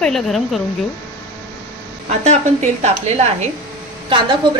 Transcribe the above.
पहिलं गरम करून घेऊ. आता आपण तेल तापलेलं आहे. कांदा खोबरं.